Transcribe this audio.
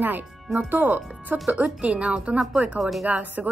ないのと、ちょっとウッディな大人っぽい香りがすごい。